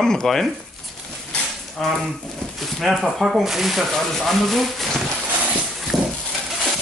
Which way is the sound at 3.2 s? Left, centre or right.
Centre.